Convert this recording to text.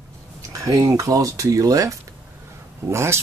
Hanging closet to your left. Nice.